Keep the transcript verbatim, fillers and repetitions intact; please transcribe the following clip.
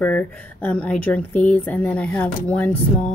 Um, I drink these, and then I have one small.